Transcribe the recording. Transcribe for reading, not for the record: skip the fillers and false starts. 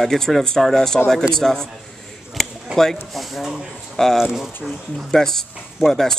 Gets rid of Stardust, all that good stuff. Plague. One of the best.